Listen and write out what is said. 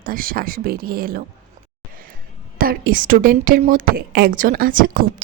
তার শ্বাস বেরিয়ে এলো। তার স্টুডেন্টের মধ্যে একজন আছে খুব।